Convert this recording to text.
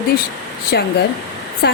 Jyothish Shankar.